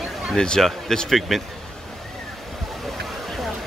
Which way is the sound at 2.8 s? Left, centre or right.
Centre.